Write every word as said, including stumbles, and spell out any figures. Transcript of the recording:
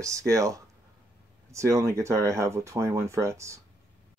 Scale. It's the only guitar I have with twenty-one frets.